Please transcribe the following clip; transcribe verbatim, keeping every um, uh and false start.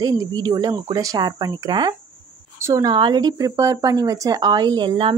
இந்த வீடியோவில் உங்கள் கூட ஷேர் பண்ணிக்கிறேன். ஸோ நான் ஆல்ரெடி ப்ரிப்பேர் பண்ணி வச்ச ஆயில் எல்லாமே.